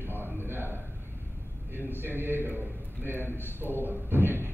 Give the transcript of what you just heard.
In Nevada. In San Diego, a man stole a tent.